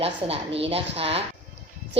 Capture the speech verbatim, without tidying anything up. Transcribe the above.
ลักษณะนี้นะคะ